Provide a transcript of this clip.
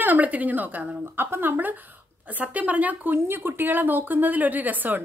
നമ്മൾ തിരിഞ്ഞു നോക്കാൻ തുടങ്ങും. അപ്പം നമ്മൾ സത്യം പറഞ്ഞാൽ കുഞ്ഞു കുട്ടികളെ നോക്കുന്നതിലൊരു രസമുണ്ട്.